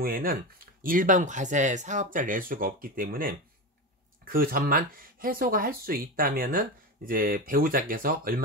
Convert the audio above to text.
경우에는 일반 과세 사업자를 낼 수가 없기 때문에 그 점만 해소가 할 수 있다면은 이제 배우자께서 얼마.